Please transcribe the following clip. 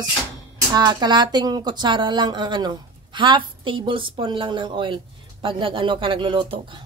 Kalating kutsara lang ang ano, half tablespoon lang ng oil pag nag-ano ka, nagluluto ka.